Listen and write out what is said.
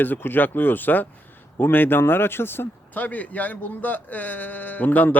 Kucaklıyorsa bu meydanlar açılsın. Tabii yani bunda Bundan.